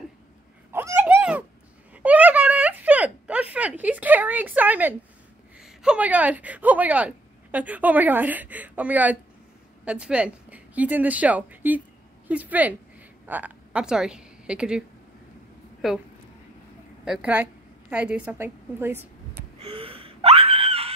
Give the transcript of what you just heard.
Oh my god! Oh my god, that's Finn! That's Finn! He's carrying Simon! Oh my god! Oh my god! Oh my god! Oh my god! That's Finn. He's in the show. He's Finn. I'm sorry. Hey, could you... Who? Can I do something, please?